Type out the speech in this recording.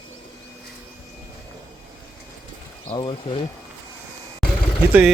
I will show you. इथं.